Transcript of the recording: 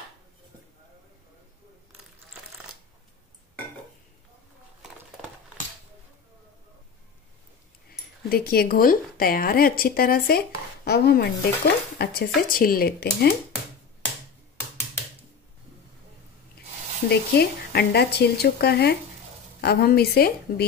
देखिए घोल तैयार है अच्छी तरह से। अब हम अंडे को अच्छे से छील लेते हैं। देखिए अंडा छिल चुका है। अब हम इसे बीच